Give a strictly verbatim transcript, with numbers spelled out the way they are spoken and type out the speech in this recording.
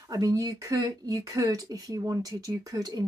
I mean, you could, you could, if you wanted, you could